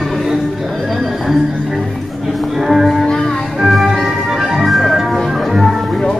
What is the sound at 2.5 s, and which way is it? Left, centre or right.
Music, centre.